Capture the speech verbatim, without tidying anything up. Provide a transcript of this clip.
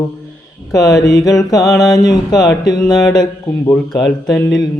കാലികൾ കാണാഞ്ഞു കാട്ടിൽ നടക്കുമ്പോൾ കാൽ തന്നിൽ.